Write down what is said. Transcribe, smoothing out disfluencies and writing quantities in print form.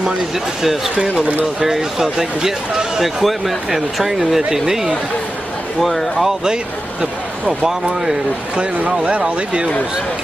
Money to spend on the military so they can get the equipment and the training that they need, where all they, the Obama and Clinton and all that, all they did was